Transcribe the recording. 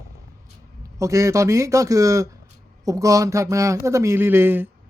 โอเค ตอนนี้ก็คือ อุปกรณ์ถัดมาก็จะมีรีเลย์